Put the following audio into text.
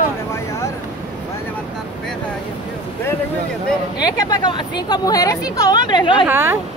Va a levantar pesas ahí. Es que para 5 mujeres, 5 hombres, lógico. Ajá.